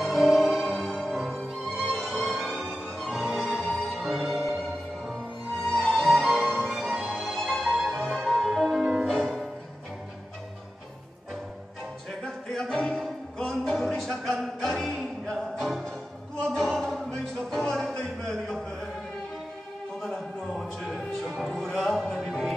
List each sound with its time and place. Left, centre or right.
0.0 s music: centre
6.6 s music: centre
7.2 s music: centre
12.2 s music: centre
20.0 s music: centre